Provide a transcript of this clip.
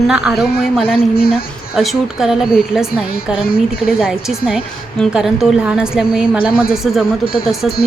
ना आरवमुळे मला नेहमी ना शूट करायला भेटलंच नाही, कारण मी तिकडे जायचीच नाही, कारण तो लहान असल्यामुळे मला मग जसं जमत होतं तसंच मी.